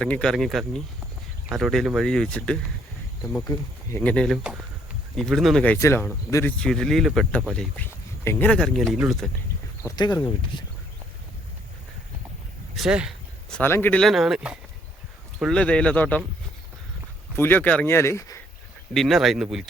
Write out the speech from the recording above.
കറങ്ങി കറങ്ങി കറങ്ങി ആരോടേലും വഴി ചോദിച്ചിട്ട് നമുക്ക് എങ്ങനെയും ഇവിടുന്നൊന്ന് കഴിച്ചലാണ്. ഇതൊരു ചുരുളിയിൽ പെട്ട പോലെ. എങ്ങനെ കറങ്ങിയാലും ഇതിനുള്ളിൽ തന്നെ, പുറത്തേക്ക് ഇറങ്ങാൻ പറ്റില്ല. പക്ഷേ സ്ഥലം കിടിലനാണ്. ഫുള്ള് തേയിലത്തോട്ടം. പുലിയൊക്കെ ഇറങ്ങിയാൽ ഡിന്നറായിരുന്നു പുലിക്ക്.